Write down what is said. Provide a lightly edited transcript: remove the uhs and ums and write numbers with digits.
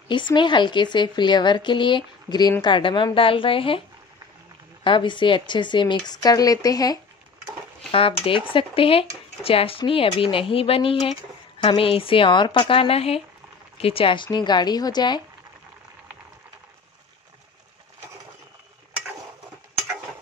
इसमें हल्के से फ्लेवर के लिए ग्रीन कार्डमम डाल रहे हैं। अब इसे अच्छे से मिक्स कर लेते हैं। आप देख सकते हैं चाशनी अभी नहीं बनी है, हमें इसे और पकाना है कि चाशनी गाढ़ी हो जाए।